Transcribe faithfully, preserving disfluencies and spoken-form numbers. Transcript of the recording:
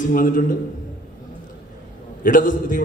സിംഗ് വന്നിട്ടുണ്ട്. ഇടത്.